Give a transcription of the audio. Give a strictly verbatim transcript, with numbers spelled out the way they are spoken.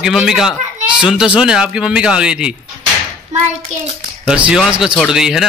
आपकी मम्मी कहाँ, सुन तो सुन, आपकी मम्मी कहाँ गई थी? मार्केट। और शिवांश को छोड़ गई है ना।